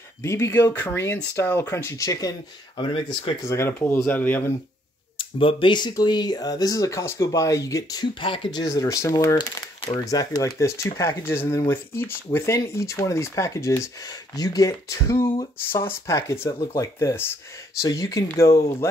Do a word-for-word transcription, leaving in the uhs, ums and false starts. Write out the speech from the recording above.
Bibigo Korean style crunchy chicken. I'm gonna make this quick because I gotta pull those out of the oven. But basically, uh, this is a Costco buy. You get two packages that are similar or exactly like this, two packages. And then with each, within each one of these packages, you get two sauce packets that look like this. So you can go left.